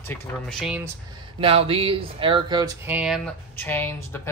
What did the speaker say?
Particular machines. Now, these error codes can change depending.